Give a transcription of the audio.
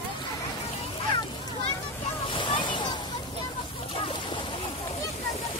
Quando siamo fuori non possiamo.